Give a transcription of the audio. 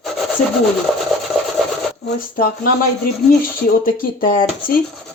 Цибулю. Ось так, на найдрібніші отакі терці.